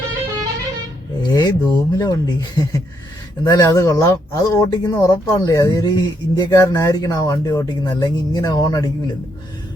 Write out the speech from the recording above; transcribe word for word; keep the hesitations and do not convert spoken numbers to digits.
ഏയ് ധൂമിലെ വണ്ടി. എന്തായാലും അത് കൊള്ളാം. അത് ഓട്ടിക്കുന്ന ഉറപ്പാണല്ലേ, അതൊരു ഇന്ത്യക്കാരനായിരിക്കണം ആ വണ്ടി ഓട്ടിക്കുന്നത്, അല്ലെങ്കിൽ ഇങ്ങനെ ഹോൺ അടിക്കൂലല്ലോ.